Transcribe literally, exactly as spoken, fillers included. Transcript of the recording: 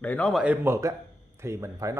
Để nói mà êm mượt á thì mình phải.